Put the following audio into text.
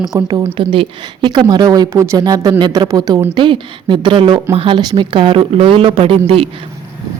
అనుకుంటూ ఉంటుంది. ఇక మరోవైపు జనార్దన్ నిద్రపోతూ ఉంటే నిద్రలో మహాలక్ష్మి కారు లోయలో పడింది.